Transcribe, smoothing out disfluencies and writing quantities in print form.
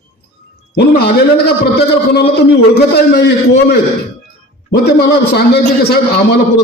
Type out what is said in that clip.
म्हणून आलेल्या का प्रत्येकाला, कोणाला तर मी ओळखतही नाही कोण आहेत. मग ते मला सांगायचे की साहेब, आम्हाला.